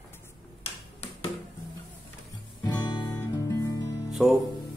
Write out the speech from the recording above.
So.